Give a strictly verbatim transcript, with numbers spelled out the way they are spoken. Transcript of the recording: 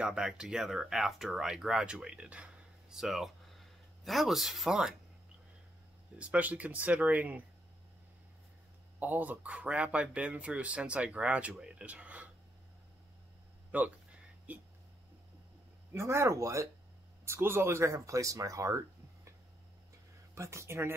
Got back together after I graduated. So that was fun. Especially considering all the crap I've been through since I graduated. Look, no matter what, school's always gonna have a place in my heart. But the internet